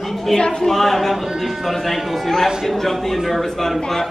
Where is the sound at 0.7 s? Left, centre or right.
Centre.